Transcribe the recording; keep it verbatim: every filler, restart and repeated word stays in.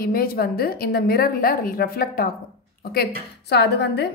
Image வந்து இந்த மிரரில் reflect ஆகும். ஓகே, ஸோ அது வந்து.